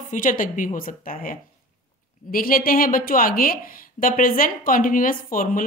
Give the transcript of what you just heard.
Future तक भी हो सकता है। देख लेते हैं बच्चों आगे। The present continuous formula.